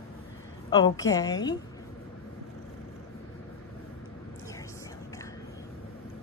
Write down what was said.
Okay. You're so kind.